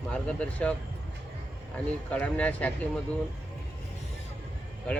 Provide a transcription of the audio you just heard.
मार्गदर्शक आणि कळमना शाखेमधून.